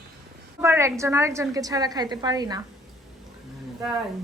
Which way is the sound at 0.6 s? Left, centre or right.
Centre.